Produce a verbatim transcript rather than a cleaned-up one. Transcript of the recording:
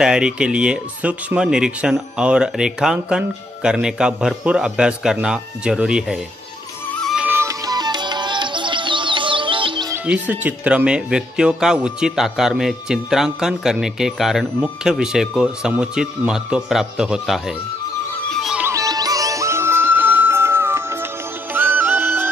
तैयारी के लिए सूक्ष्म निरीक्षण और रेखांकन करने का भरपूर अभ्यास करना जरूरी है। इस चित्र में व्यक्तियों का उचित आकार में चित्रांकन करने के कारण मुख्य विषय को समुचित महत्व प्राप्त होता है।